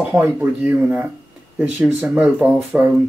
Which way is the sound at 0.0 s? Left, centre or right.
Right.